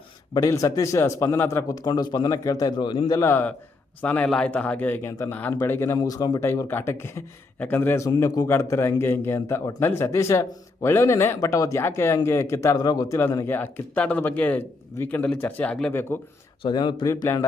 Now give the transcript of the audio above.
But ಇಲ್ಲಿ ಸತೀಶ್ ಸ್ಪಂದನ ಹತ್ರ ಕೂತ್ಕೊಂಡು ಸ್ಪಂದನ ಕೇಳ್ತಾಯಿದ್ರು, ನಿಮ್ಮದೆಲ್ಲ ಸ್ನಾನ ಎಲ್ಲ ಆಯಿತಾ ಹಾಗೆ ಹೇಗೆ ಅಂತ. ನಾನು ಬೆಳಗ್ಗೆನೇ ಮುಗಿಸ್ಕೊಂಡ್ಬಿಟ್ಟೆ ಇವ್ರ ಕಾಟಕ್ಕೆ, ಯಾಕಂದರೆ ಸುಮ್ಮನೆ ಕೂಗಾಡ್ತಾರೆ ಹಂಗೆ ಹಿಂಗೆ ಅಂತ. ಒಟ್ಟಿನಲ್ಲಿ ಸತೀಶ್ ಒಳ್ಳೆಯವನೇ, ಬಟ್ ಅವತ್ತು ಯಾಕೆ ಹಂಗೆ ಕಿತ್ತಾಡಿದ್ರೋ ಗೊತ್ತಿಲ್ಲ ನನಗೆ. ಆ ಕಿತ್ತಾಟದ ಬಗ್ಗೆ ವೀಕೆಂಡಲ್ಲಿ ಚರ್ಚೆ ಆಗಲೇಬೇಕು. So ಅದೇನಾದ್ರು pre planned.